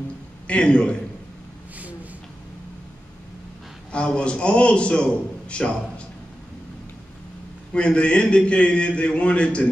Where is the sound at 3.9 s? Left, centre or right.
Centre.